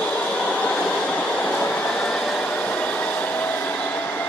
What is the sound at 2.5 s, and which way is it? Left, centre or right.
Hair dryer, left.